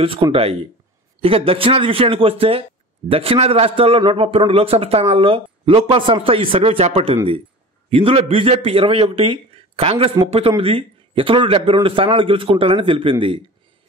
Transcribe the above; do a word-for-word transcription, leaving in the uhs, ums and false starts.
గెలుచుకుంటాయి. ఇక దక్షిణాది విషయానికి వస్తే దక్షిణాది రాష్ట్రాల్లో నూట ముప్పై రెండు లోక్సభ స్థానాల్లో లోక్పాల్ సంస్థ ఈ సర్వే చేపట్టింది. ఇందులో బీజేపీ ఇరవై ఒకటి, కాంగ్రెస్ ముప్పై తొమ్మిది, ఇతరులు డెబ్బై రెండు స్థానాలు గెలుచుకుంటారని తెలిపింది.